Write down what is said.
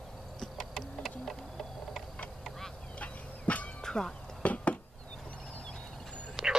Trot.